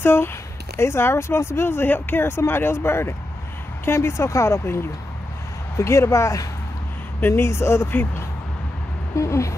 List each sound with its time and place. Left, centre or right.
0.0 s speech: left
9.1 s speech: left